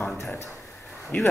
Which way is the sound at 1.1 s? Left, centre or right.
Left.